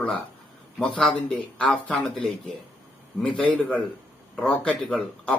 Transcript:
മൊസാദിന്റെ ആസ്ഥാനത്തിലേക്ക് മിസൈലുകൾ, റോക്കറ്റുകൾ.